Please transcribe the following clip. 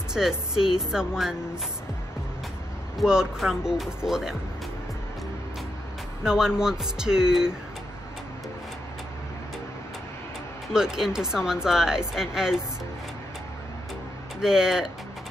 To see someone's world crumble before them. No one wants to look into someone's eyes and as their